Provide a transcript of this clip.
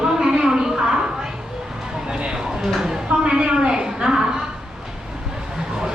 ห้องแนะแนวดีคะ ห้องแนะแนว ห้องแนะแนวแหละนะคะ